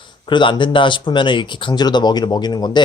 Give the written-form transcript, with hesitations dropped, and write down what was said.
그래도 안 된다 싶으면 이렇게 강제로 다 먹이를 먹이는 건데.